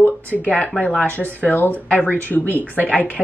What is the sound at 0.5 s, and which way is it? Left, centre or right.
A woman's voice, left.